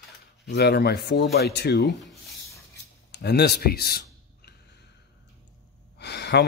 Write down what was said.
that are my 4x2 and this piece. How